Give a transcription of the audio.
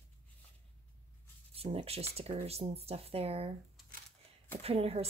Some extra stickers and stuff there. I printed her